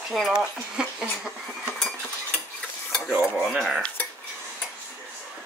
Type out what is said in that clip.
Can you not? I'll go all in there.